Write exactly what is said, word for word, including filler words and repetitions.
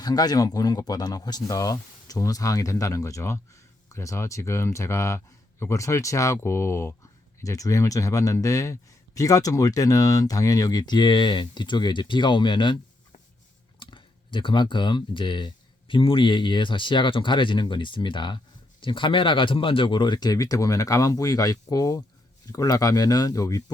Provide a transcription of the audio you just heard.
한 가지만 보는 것보다는 훨씬 더 좋은 상황이 된다는 거죠. 그래서 지금 제가 요걸 설치하고 이제 주행을 좀 해봤는데, 비가 좀 올 때는 당연히 여기 뒤에 뒤쪽에 이제 비가 오면은 이제 그만큼 이제 빗물에 의해서 시야가 좀 가려지는 건 있습니다. 지금 카메라가 전반적으로 이렇게 밑에 보면은 까만 부위가 있고, 이렇게 올라가면은 요 윗.